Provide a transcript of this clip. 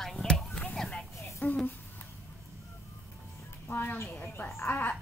Get that med kit. Mm-hmm. Well, I don't need it, but I.